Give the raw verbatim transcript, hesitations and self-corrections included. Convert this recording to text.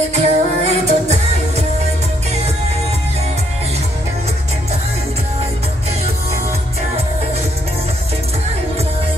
Clavadito, tan clavadito que duele, tan clavadito que gusta, tan clavadito.